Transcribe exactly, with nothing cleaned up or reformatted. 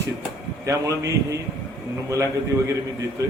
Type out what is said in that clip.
त्यामुळे मी ही मुलाखती वगैरे मी देतोय.